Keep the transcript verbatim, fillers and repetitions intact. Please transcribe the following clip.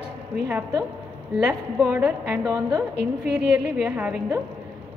We have the left border, and on the inferiorly we are having the